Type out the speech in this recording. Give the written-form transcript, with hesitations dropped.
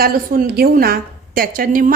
लसूण घेऊ ना, त्याच्या निम्मा.